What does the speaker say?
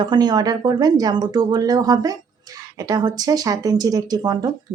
যখনই অর্ডার করবেন জাম্বু 2 বললেও হবে। এটা হচ্ছে 7 ইঞ্চির একটি কন্ডম।